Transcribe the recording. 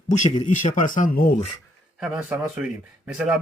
Bu şekilde iş yaparsan ne olur? Hemen sana söyleyeyim. Mesela.